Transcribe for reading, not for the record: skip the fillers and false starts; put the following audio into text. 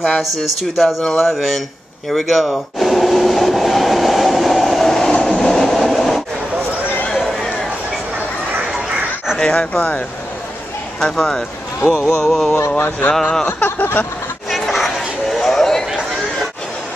Passes 2011. Here we go. Hey, high five. High five. Whoa, whoa, whoa, whoa, watch it. I don't know.